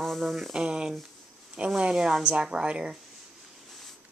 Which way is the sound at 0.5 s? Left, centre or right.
Centre.